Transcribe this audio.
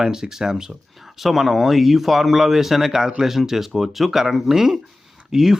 6 amps. So మనం ఈ formula వేసైనా calculation చేసుకోవచ్చు కరెంట్ని. ఈ.